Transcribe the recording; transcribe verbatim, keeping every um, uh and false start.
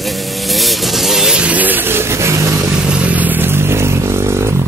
(no speech)